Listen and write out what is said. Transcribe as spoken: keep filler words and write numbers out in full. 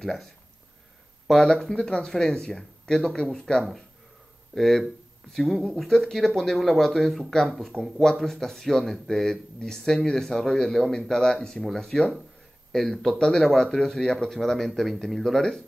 Clase. Para la cuestión de transferencia, ¿qué es lo que buscamos? Eh, si usted quiere poner un laboratorio en su campus con cuatro estaciones de diseño y desarrollo de realidad aumentada y simulación, el total del laboratorio sería aproximadamente veinte mil dólares.